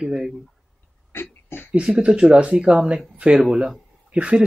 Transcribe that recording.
रहेगी। इसी को तो 84 का हमने फेर बोला कि फिर।